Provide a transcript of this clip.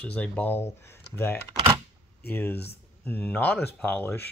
This is a ball that is not as polished.